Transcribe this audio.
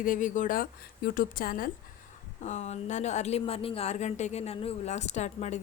Devegowda YouTube channel. ನಾನು early morning 6 ಗಂಟೆಗೆ ನಾನು ವ್ಲಾಗ್ ಸ್ಟಾರ್ಟ್ ಮಾಡಿದ್ದೀನಿ.